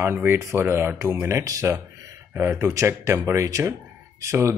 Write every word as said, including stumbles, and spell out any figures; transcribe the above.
Can't wait for uh, two minutes uh, uh, to check temperature. So.